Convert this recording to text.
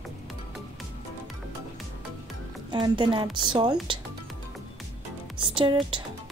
And then add salt. Stir it.